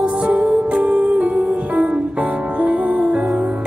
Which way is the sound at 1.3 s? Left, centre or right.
Centre.